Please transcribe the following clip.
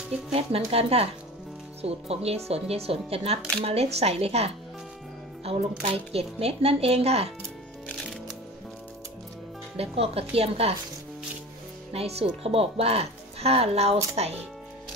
พริกเม็ดเหมือนกันค่ะ สูตรของยายสนยายสนจะนับเมล็ดใส่เลยค่ะ เอาลงไป7 เม็ดนั่นเองค่ะ แล้วก็กระเทียมค่ะ ในสูตรเขาบอกว่าถ้าเราใส่